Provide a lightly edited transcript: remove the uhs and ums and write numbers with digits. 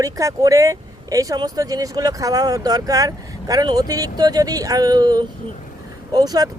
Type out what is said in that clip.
পরীক্ষা করে এই সমস্ত জিনিসগুলো খাওয়া দরকার। কারণ অতিরিক্ত যদি ঔষধ।